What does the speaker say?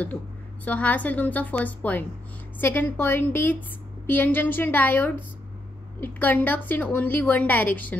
जातो. सो हा असेल तुमचा first point. Second point is PN junction diodes, it conducts in only one direction.